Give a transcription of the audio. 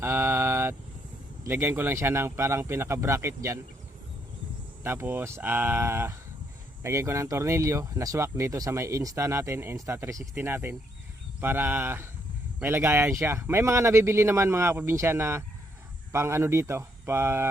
At lagyan ko lang siya ng parang pinaka-bracket dyan. Tapos lagyan ko ng tornilyo na swak dito sa may Insta natin, Insta360 natin, para may lagayan siya. May mga nabibili naman, mga probinsya, na pang ano dito, pa.